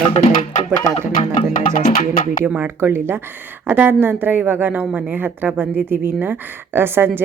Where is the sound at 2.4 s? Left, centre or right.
Right.